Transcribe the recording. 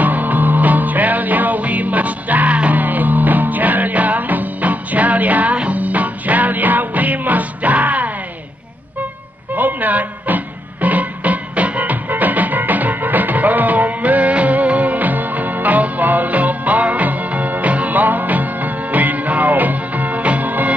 Tell you we must die. Tell ya, tell ya, tell ya we must die. Hope not. Oh, moon of Alabama, we know.